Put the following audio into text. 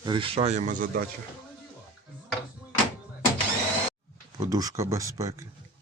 Рішаємо задачу. Подушка безпеки.